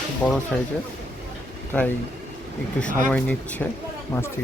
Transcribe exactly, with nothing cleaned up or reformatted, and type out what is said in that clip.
বড় সাইজের, তাই একটু সময় নিচ্ছে মাছটি।